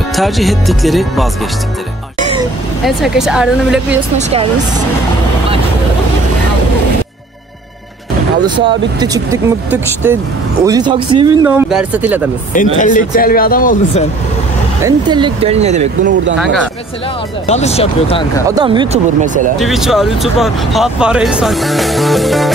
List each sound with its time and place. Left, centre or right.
0.1 s speech: centre
2.8 s speech: centre
4.2 s speech: centre
8.5 s speech: centre
12.5 s speech: left
14.8 s speech: centre
17.5 s speech: centre
18.5 s speech: centre
19.6 s speech: centre